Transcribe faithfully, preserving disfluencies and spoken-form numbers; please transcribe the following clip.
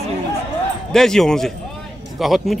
dez e onze. Garrote muito.